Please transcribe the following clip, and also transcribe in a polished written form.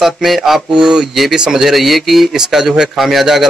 साथ में आप ये भी समझे रहिए कि इसका जो है खामियाजा अगर।